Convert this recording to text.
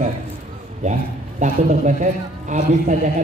Ya, takut terpleset, habis tanjakan.